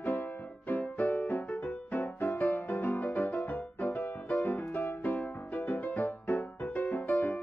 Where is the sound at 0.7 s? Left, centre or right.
Left.